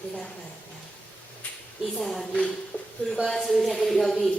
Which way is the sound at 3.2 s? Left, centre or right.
Centre.